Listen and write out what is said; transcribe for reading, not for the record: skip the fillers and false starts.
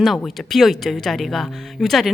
나오고 있죠. 비어 있죠. 이 자리가. 이 자리는.